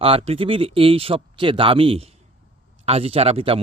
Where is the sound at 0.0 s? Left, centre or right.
Right.